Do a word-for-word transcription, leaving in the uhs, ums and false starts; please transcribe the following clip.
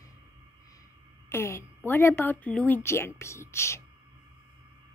And what about Luigi and Peach?